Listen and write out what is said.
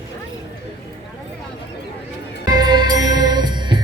(no speech)